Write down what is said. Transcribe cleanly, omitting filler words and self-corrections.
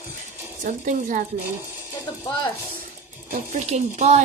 Something's happening. Get the bus. The freaking bus.